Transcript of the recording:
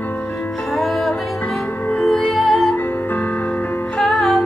Hallelujah.